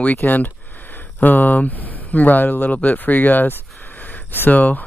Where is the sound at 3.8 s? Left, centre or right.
Left.